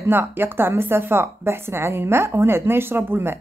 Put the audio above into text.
عندنا يقطع مسافة بحثا عن الماء، وهنا عندنا يشرب الماء.